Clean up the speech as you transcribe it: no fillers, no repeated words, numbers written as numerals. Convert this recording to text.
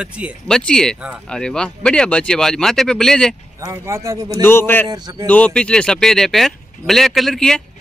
बच्ची है। बच्ची है? हाँ। अरे वाह, बढ़िया बच्ची है। बाज माथे पे ब्लेज है? हाँ, माथा पे ब्लेज, दो पैर, दो पिछले सफेद है पैर, ब्लैक कलर की है।